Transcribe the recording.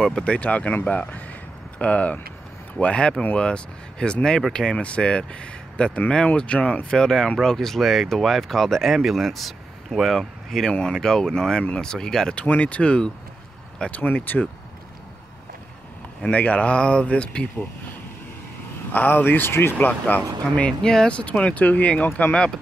But they talking about what happened was his neighbor came and said that the man was drunk, fell down, broke his leg. The wife called the ambulance. Well, he didn't want to go with no ambulance, so he got a 22. And they got all these people, all these streets blocked off. I mean, yeah, it's a 22. He ain't gonna come out, but